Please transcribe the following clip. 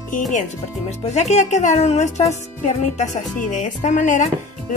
Y bien, Super Teamers, pues ya que ya quedaron nuestras piernitas así de esta manera,